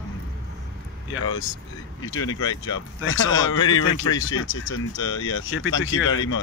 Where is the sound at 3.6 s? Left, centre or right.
Centre.